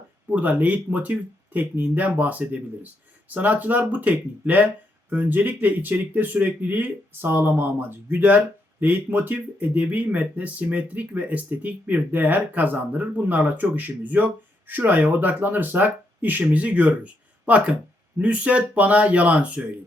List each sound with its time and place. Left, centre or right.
0.3 s speech: right